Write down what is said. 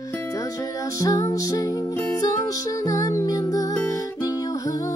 早知道伤心总是难免的，你又何？